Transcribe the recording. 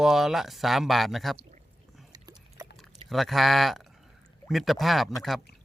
วละ3 บาทนะครับ ราคา มิตรภาพนะครับ